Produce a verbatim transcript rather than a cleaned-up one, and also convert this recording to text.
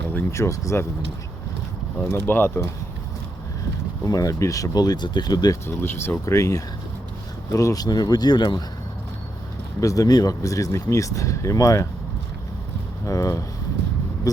Але нічого сказати не можу. Але набагато у мене більше болить за тих людей, хто залишився в Україні з розрушеними будівлями, без домівок, без різних міст і має е, без.